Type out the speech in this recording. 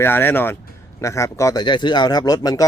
เวลาแน่นอนนะครับ ก็แต่ใจซื้อเอานะครับรถมันก็